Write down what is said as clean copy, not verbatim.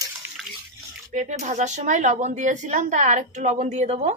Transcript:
পেঁপে ভাজার সময় লবণ দিয়েছিলাম, তাই আর একটু লবণ দিয়ে দেবো।